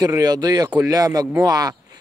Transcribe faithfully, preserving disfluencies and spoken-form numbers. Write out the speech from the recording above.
الرياضية كلها مجموعة.